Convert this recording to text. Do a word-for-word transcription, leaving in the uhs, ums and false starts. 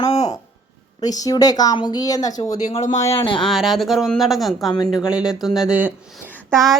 ഋഷിയുടെ കാമുകി എന്ന ചോദ്യങ്ങളുമായാണ് ആരാധകർ ഒന്നടങ്കം കമന്റുകളിലെത്തുന്നത്.